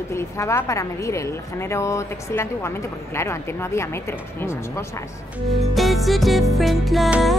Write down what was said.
Utilizaba para medir el género textil antiguamente, porque claro, antes no había metros ni esas cosas. It's a different life.